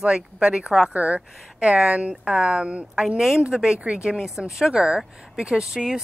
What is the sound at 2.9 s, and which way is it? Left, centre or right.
Speech, centre.